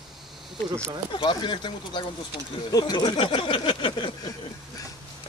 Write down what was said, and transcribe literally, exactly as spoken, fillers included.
To už ne? Chlapi, nechte mu to tak, on to spontuje.